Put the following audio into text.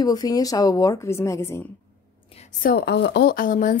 We will finish our work with magazine. So our all elements